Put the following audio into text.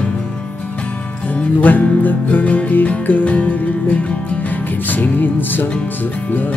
And when the hurdy-gurdy man came singing songs of love.